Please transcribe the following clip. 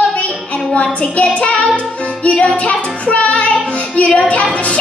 And want to get out. You don't have to cry. You don't have to.